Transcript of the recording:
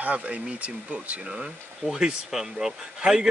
Have a meeting booked, you know? Waste man, bro. How you gonna